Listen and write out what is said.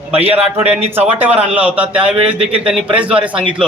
भैया राठोड यांनी चव्हाट्यावर आणला होता, त्यावेळेस देखील त्यांनी प्रेसद्वारे सांगितलं.